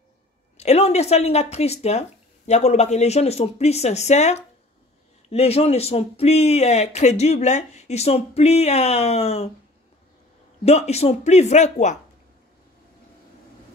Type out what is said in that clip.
Eloko nde esali nga triste, hein, ya koloba que les gens ne sont plus sincères, les gens ne sont plus crédibles, hein, ils sont plus donc ils sont plus vrais quoi.